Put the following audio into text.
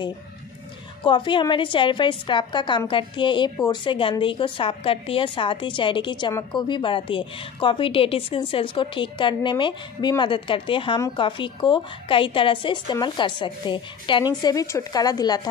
Coffee हमारे चेहरे पर स्क्रब का काम करती है। ये पोर से गंदगी को साफ करती है, साथ ही चेहरे की चमक को भी बढ़ाती है। Coffee dead skin cells को ठीक करने में भी मदद करती है। हम कॉफ़ी को कई तरह से इस्तेमाल कर सकते हैं। टैनिंग से भी छुटकारा दिलाता।